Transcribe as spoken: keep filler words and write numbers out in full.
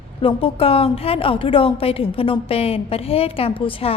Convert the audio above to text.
หลวงปู่กองท่านออกธุดงค์ไปถึงพนมเปญประเทศกัมพูชา